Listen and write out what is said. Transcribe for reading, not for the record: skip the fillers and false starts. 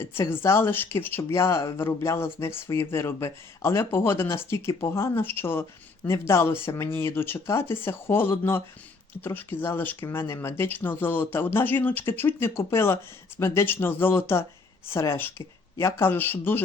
Цих залишків, щоб я виробляла з них свої вироби. Але погода настільки погана, що не вдалося мені її дочекатися, холодно. Трошки залишки в мене медичного золота. Одна жіночка чуть не купила з медичного золота сережки. Я кажу, що дуже.